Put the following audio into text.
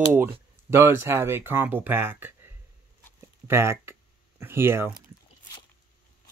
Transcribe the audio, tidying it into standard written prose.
Gold does have a combo pack here.